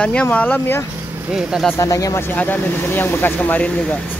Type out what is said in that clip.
Malam ya. Nih tanda-tandanya masih ada nih di sini yang bekas kemarin juga.